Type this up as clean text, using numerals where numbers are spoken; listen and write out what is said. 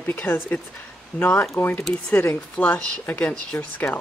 Because it's not going to be sitting flush against your scalp.